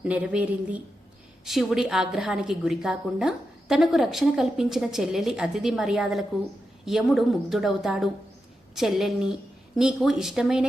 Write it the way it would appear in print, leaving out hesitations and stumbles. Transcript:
నెరవేరింది. శివుడి ఆగ్రహానికి గురికాకుండా తనకు రక్షణ కల్పించిన చెల్లెలి అతిథి మర్యాదలకు యముడు ముగ్ధుడవుతాడు. చెల్లెల్ని నీకు ఇష్టమైన